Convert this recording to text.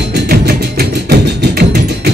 (no speech)